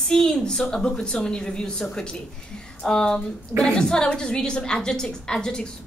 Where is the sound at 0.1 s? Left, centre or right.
Centre.